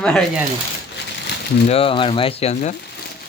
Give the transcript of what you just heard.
મારે ક્યાં જો અમારા માસી આમ જો.